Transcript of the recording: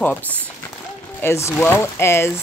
Tops, as well as